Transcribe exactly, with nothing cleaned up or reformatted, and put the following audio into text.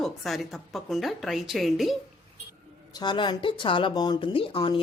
ఒకసారి తప్పకుండా ట్రై చేయండి. చాలా అంటే చాలా బాగుంటుంది ఆనియన్.